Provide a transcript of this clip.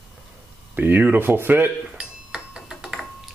Beautiful fit.